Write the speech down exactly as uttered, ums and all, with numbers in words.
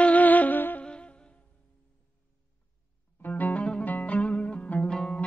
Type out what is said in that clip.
(no speech)